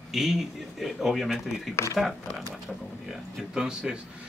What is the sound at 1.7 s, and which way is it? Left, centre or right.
Speech, left.